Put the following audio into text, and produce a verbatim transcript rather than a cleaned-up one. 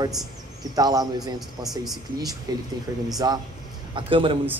Que está lá no evento do passeio ciclístico, que ele tem que organizar, a Câmara Municipal.